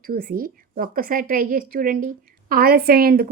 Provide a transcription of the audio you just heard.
చూసి ఒక్కసారి ట్రై చేసి చూడండి. ఆలస్యం ఎందుకు?